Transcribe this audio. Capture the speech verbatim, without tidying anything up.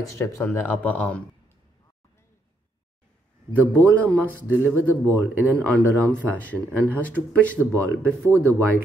Strips on their upper arm. The bowler must deliver the ball in an underarm fashion and has to pitch the ball before the white.